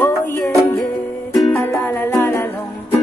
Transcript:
Oh yeah, yeah, a la la la la long.